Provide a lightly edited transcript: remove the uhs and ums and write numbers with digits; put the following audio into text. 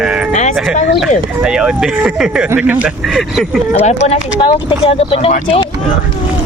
Nasi separuh je. Saya order. Walaupun nasi separuh kita kira harga penuh, cik.